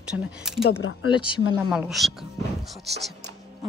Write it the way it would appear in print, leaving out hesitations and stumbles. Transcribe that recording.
Dobra, lecimy na maluszka. Chodźcie.